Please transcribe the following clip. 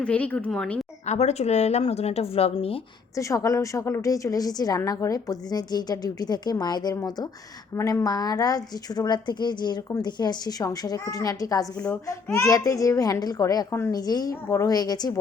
Very good morning. আবারও চলে এলাম নতুন একটা ভ্লগ নিয়ে। তো সকাল সকাল উঠেই চলে এসেছি রান্নাঘরে। প্রতিদিনের যেইটা ডিউটি থাকে মায়েদের মতো, মানে মারা যে ছোটোবেলার থেকে যেরকম দেখে আসছি সংসারে খুঁটিনাটি কাজগুলো নিজে হাতে যেভাবে হ্যান্ডেল করে, এখন নিজেই বড় হয়ে গেছি।